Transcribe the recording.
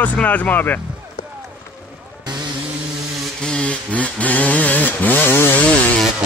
Olsun Nazım abi.